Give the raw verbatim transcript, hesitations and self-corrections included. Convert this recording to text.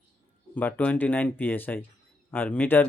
বা twenty nine PSI. আর metre.